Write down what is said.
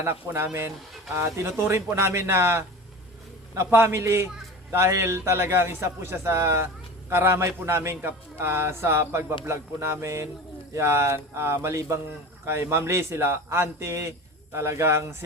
Anak po namin. Tinuturing po namin na family dahil talagang isa po siya sa karamay po namin sa pagbablog po namin. Yan, malibang kay Ma'am Lee, sila auntie, talagang.